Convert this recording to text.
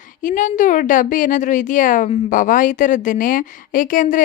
ಇನ್ನೊಂದು ಡಬ್ಬಿ ಏನಾದರೂ ಇದೆಯಾ ಬಾವ ಈ ಥರದ್ದೇನೆ? ಏಕೆಂದರೆ.